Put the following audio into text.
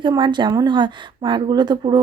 মাঠ যেমন হয়, মাঠগুলো তো পুরো।